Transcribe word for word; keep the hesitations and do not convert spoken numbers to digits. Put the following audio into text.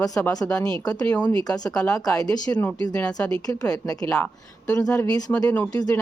सभासदांनी एकत्र येऊन विकासकाला कायदेशीर नोटीस देण्याचा देखील प्रयत्न केला. दोन हजार वीसमध्ये नोटीस देण्यात.